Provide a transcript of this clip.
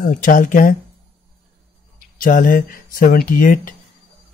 चाल क्या है, चाल है 78।